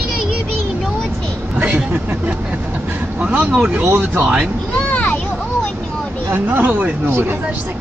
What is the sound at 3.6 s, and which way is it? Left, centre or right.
Speech, right.